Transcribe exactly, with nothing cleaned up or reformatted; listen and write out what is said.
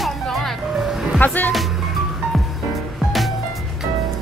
好吃。